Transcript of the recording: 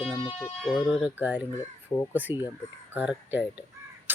നമുക്ക് ഓരോരോ കാര്യങ്ങൾ ഫോക്കസ് ചെയ്യാൻ പറ്റും കറക്റ്റായിട്ട്.